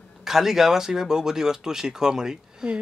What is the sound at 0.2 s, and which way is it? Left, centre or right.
Speech, centre.